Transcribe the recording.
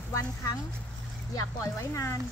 วันครั้ง อย่าปล่อยไว้นาน